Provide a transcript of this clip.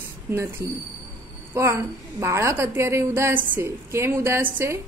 નથી. પણ બાળક અત્યારે ઉદાસ છે. કેમ ઉદાસ છે?